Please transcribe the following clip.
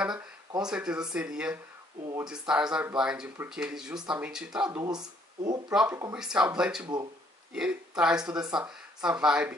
Com certeza seria o The Stars Are Blinding, porque ele justamente traduz o próprio comercial do Light Blue. E ele traz toda essa vibe.